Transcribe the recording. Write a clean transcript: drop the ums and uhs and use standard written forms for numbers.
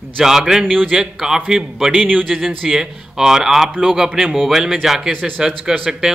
जागरण news है, काफ़ी बड़ी न्यूज एजेंसी है और आप लोग अपने मोबाइल में जाके इसे सर्च कर सकते हैं।